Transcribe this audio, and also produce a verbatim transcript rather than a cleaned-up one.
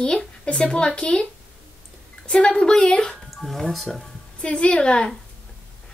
Aí você pula aqui, você vai pro banheiro. Nossa. Vocês viram, galera?